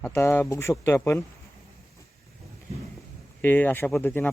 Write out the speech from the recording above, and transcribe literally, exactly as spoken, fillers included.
आता बघू शकतो आपण, हे अशा पद्धतीनं.